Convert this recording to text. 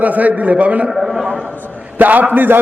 মাদ্রাসায় দিলে পাবে না? তা আপনি।